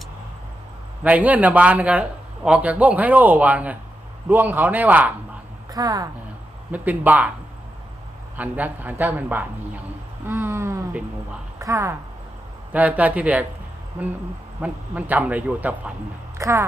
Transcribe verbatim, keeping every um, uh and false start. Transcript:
ได้เงินนะบานก็ออกจากวงไฮโลบานก็ดวงเขาในบ้านบาน ค่ะ เออมันเป็นบ้าน หันจักหันจักมันบ้านอีหยัง อืม เป็นหมู่บ้าน ค่ะ แต่แต่ที่แรกมันมันมันจำได้อยู่แต่ฝันน่ะ ค่ะ